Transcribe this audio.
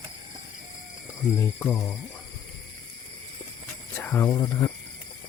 ตอนนี้ก็ เช้าแล้วนะครับ